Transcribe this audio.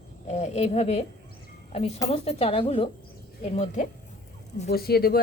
এইভাবে আমি সমস্ত চারাগুলো এর মধ্যে বসিয়ে দেবো।